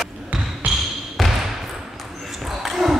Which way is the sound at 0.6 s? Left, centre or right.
Right.